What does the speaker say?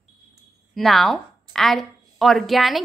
Now add organic